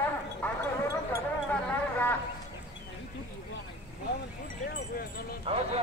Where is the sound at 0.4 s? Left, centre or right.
Centre.